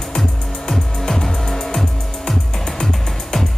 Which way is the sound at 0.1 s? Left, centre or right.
Centre.